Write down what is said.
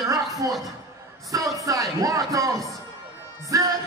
Rockfort, Southside, Waterhouse, Z.